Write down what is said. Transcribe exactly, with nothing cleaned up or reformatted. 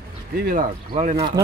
Ty byla kvalena.